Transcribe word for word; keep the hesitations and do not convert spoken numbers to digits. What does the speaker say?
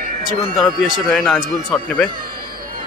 জীবনতলা পিএসের হয়ে নাজমুল শট নেবে।